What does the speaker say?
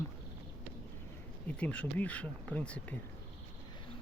І тим, що більше, в принципі.